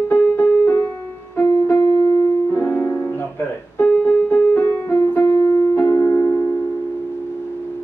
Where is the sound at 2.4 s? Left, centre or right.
Left.